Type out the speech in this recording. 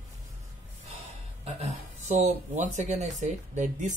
So once again I said that this